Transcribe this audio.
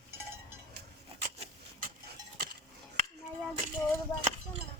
Nereye doğru baksana.